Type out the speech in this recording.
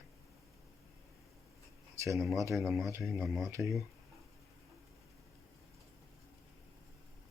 Це наматую, наматую, наматую.